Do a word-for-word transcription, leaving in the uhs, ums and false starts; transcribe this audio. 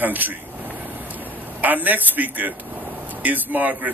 Country. Our next speaker is Margaret.